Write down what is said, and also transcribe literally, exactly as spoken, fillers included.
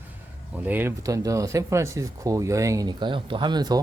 어, 내일부터 이제 샌프란시스코 여행이니까요. 또 하면서.